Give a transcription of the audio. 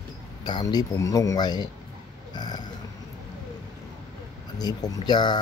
ตามที่ผมลงไว้ วันนี้ผมจะ